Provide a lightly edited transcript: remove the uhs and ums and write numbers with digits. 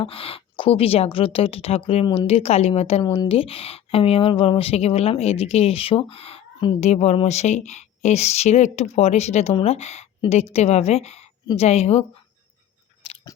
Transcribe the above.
খুবই জাগ্রত একটা ঠাকুরের মন্দির, কালী মাতার মন্দির। আমি আমার বরমশাইকে বললাম এদিকে এসো, দিয়ে বরমশাই এসছিলো একটু পরে, সেটা তোমরা দেখতে পাবে। যাই হোক।